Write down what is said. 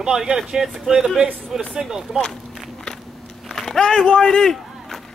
Come on, you got a chance to clear the bases with a single. Come on. Hey, Whitey!